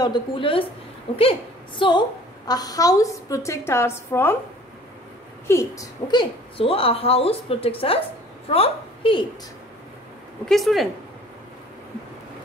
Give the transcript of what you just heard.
Or the coolers. Okay, so a house protects us from heat. Okay, so a house protects us from heat. Okay, student.